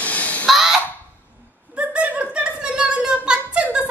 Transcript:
ഇതെന്തൊരു വൃത്തികെട്ട സ്മെല്ലാണല്ലോ. പച്ച എന്തോ.